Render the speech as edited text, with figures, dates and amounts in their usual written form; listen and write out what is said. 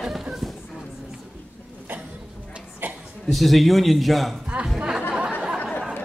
This is a union job.